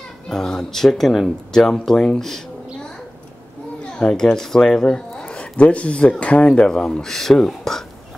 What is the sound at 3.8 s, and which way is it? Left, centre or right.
Speech, centre.